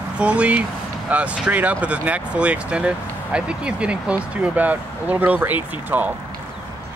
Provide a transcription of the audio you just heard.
Fully straight up with his neck fully extended, I think he's getting close to about a little bit over 8 feet tall.